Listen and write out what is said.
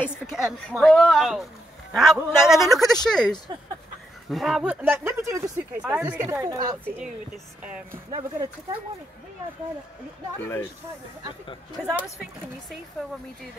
It's for Mike. Oh. No, no, look at the shoes. No, let me do the suitcase first. Let's get the I really don't know what to full outfit do with this. No, we're gonna. Don't worry. We are gonna. No, I don't think you should tighten it. I think Because I was thinking, you see, for when we do